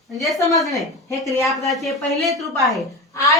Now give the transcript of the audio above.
म्हणजे समजणे हे क्रियापदाचे पहिलेच रूप आहे. आय.